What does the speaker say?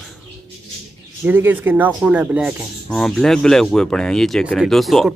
ये देखिए इसके नाखून है, ब्लैक है। हाँ, ब्लैक ब्लैक हुए पड़े हैं, ये चेक करें दोस्तों।